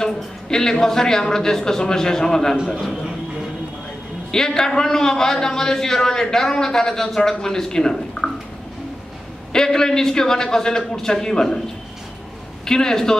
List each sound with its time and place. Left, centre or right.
0.0 s a man's voice: centre
4.3 s a man's voice: centre
9.5 s a man's voice: centre
12.6 s a man's voice: centre